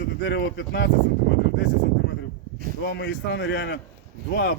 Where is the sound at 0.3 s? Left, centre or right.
Left.